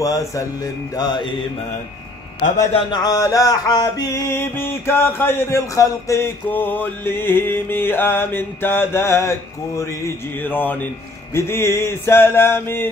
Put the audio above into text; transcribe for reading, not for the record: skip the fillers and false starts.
وسلم دائما أبدا على حبيبك خير الخلق كلهم، من تذكر جيران بذي سلام.